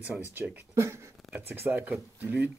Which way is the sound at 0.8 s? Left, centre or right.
Right.